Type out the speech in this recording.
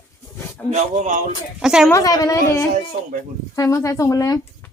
เดี๋ยวผมเอา เอาใส่มอไซค์ไปเลยดิ ใส่ส่งไปคุณ ใส่มอไซค์ส่งไปเลย